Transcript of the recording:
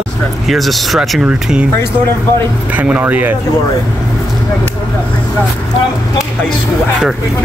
Here's a stretching routine. Praise the Lord, everybody. Penguin REA. You are it. High school. Sure.